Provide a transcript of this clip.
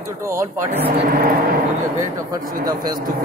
To all participants for your great efforts with the face-to-face.